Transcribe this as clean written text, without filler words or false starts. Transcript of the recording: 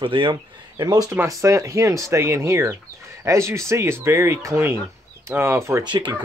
For them. And most of my hens stay in here. As you see, it's very clean for a chicken coop.